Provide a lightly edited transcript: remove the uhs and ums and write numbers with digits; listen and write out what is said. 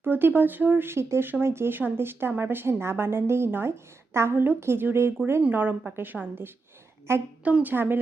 প্রতি বছর শীতের সময় যে সন্দেশটা আমার বাসায় না বানালেই নয়, তা হলো খেজুরের গুড়ের নরম পাকের সন্দেশ। একদম ঝামেলা।